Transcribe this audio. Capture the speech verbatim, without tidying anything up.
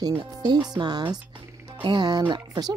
Face mask, and for some